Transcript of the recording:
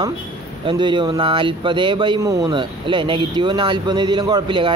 എന്ത് വരും? 40/3 അല്ലേ? നെഗറ്റീവ് 40 ഇതിലും കുഴപ്പമില്ല.